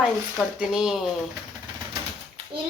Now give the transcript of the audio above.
ಕೊಡ್ತೀನಿ.